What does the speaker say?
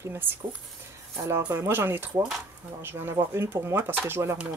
Massicot. Alors, moi, j'en ai trois. Alors, je vais en avoir une pour moi parce que je dois leur montrer.